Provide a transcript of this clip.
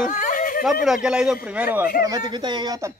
No, pero aquel ha ido primero, va. Solamente que ahorita ya iba hasta el